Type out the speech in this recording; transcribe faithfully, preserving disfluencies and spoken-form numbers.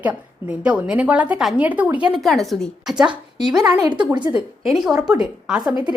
നിന്റെ ഒന്നിനും കൊള്ളാത്ത കഞ്ഞി എടുത്ത് കുടിക്കാൻ നിൽക്കാണ് സുധി. അച്ഛാ, ഇവനാണ് എടുത്ത് കുടിച്ചത്, എനിക്ക് ഉറപ്പുണ്ട്. ആ സമയത്ത്.